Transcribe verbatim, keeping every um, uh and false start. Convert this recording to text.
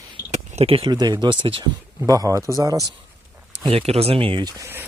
Таких людей досить багато зараз, які розуміють.